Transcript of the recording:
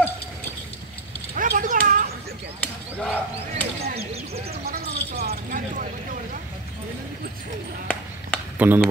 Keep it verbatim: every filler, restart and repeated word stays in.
పంతొమ్మిది.